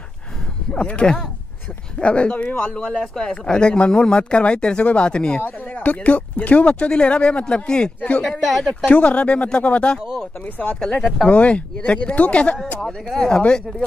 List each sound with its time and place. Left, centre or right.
0.7 s speech: left
5.7 s speech: left
8.2 s speech: centre
8.8 s speech: left
12.8 s speech: centre